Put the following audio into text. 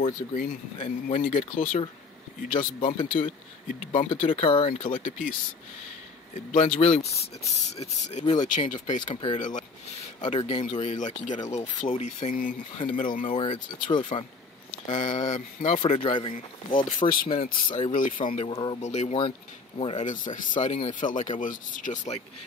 Towards the green, and when you get closer, you just bump into it. You bump into the car and collect a piece. It blends really. It's really a change of pace compared to like other games where you get a little floaty thing in the middle of nowhere. It's really fun. Now for the driving. Well, the first minutes I really found they were horrible. They weren't as exciting. I felt like I was just like